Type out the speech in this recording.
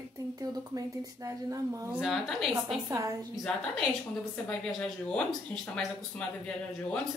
Tem que ter o documento de identidade na mão. Exatamente. A passagem. Exatamente. Quando você vai viajar de ônibus, a gente está mais acostumado a viajar de ônibus, você